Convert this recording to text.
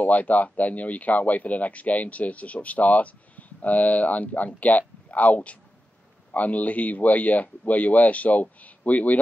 Like that, then you can't wait for the next game to sort of start and get out and leave where you were. So we